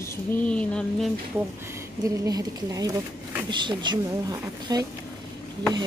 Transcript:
زوينة même pour ديري لي هذيك اللعيبة باش تجمعوها après. هي.